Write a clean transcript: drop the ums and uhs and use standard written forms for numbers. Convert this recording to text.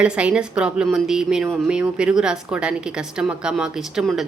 Sinus problem ఉంది, మేము పెరుగు రాసుకోవడానికి కష్టం అక్క, మాకు ఇష్టం ఉండదు.